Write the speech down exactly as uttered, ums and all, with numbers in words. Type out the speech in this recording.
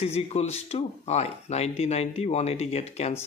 Is equals to I. ninety, ninety, one eighty get cancelled.